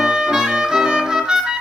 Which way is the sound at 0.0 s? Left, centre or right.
Centre.